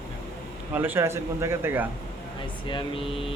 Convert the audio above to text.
Malaysia আছেন কোন জায়গা থেকে? আইছি আমি।